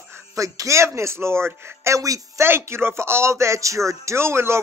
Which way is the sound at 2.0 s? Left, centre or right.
Right.